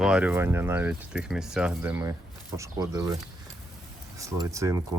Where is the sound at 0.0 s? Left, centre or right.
Centre.